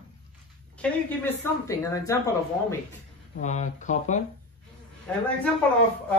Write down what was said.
Can you give me something, an example of ohmic? Copper. An example of